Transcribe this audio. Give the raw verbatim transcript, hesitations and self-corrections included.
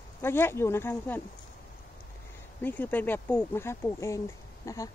ก็เยอะอยู่นะคะเพื่อน นี่คือเป็นแบบปลูกนะคะ ปลูกเองนะคะ